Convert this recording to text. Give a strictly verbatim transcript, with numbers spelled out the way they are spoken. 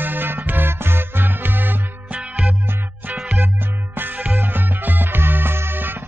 (no speech)